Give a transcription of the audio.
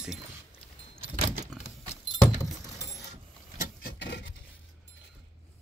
See.